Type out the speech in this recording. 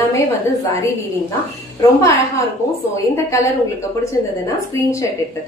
எல்லாமே வந்து ஜரி வீவிங் தான், ரொம்ப அழகா இருக்கும். ஸோ இந்த கலர் உங்களுக்கு பிடிச்சிருந்ததுன்னா ஸ்கிரீன்ஷாட் எடுத்து.